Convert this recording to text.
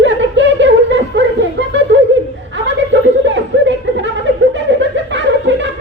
কে কে উল্লাস করেছে গত 2 দিন আমাদের চোখে শুধু অশ্রু দেখতেছেন, আমাদের বুকের ভেতর যে পার হচ্ছে।